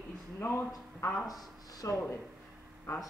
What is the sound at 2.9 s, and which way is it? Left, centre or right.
Speech, left.